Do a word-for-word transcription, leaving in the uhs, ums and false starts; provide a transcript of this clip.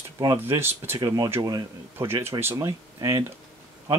One of this particular module in a project recently, and I